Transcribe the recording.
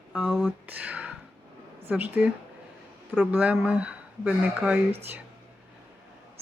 А от завжди проблеми виникають.